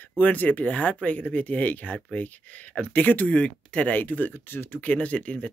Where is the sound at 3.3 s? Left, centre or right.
Centre.